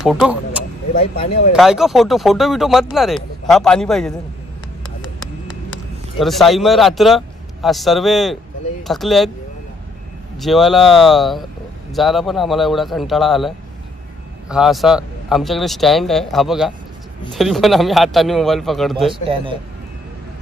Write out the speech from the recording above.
Photo काय का photo photo बिटो मत ना रे. हा, पाणी पाहिजे ते. तर साईमय रात्र, आज सर्वे थकले आहेत. जेवायला जायला पण आम्हाला एवढा कंटाळा आलाय. हा असा आमच्याकडे स्टँड आहे, हा बघा, तरी पण आम्ही हाताने मोबाईल पकडतोय. स्टँड आहे.